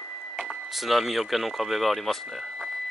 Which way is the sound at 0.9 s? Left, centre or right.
Centre.